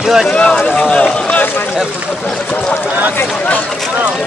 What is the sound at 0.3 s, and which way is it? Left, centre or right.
Speech, left.